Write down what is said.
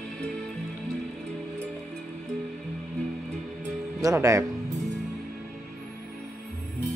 Rất là đẹp.